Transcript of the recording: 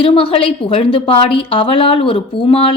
திருமகளை புகழ்ந்து பாடி அவளால் ஒரு பூமாலை.